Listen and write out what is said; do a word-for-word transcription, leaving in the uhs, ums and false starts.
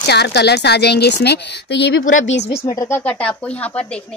चार कलर्स आ जाएंगे इसमें। तो ये भी पूरा बीस बीस मीटर का कट आपको यहाँ पर देखने।